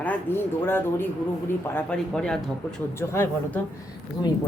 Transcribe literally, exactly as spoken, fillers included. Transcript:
সারাদিন দৌড়াদৌড়ি হুড়োহুড়ি পাড়াপাড়ি করে, আর ধকল সহ্য হয় বলো তো? ঘুমিয়ে পড়ে।